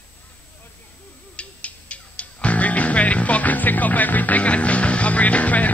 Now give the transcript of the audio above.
I'm really pretty fucking sick of everything I see. I'm really pretty.